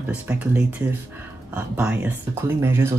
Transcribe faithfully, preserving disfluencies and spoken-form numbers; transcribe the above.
The speculative uh, bias. The cooling measures.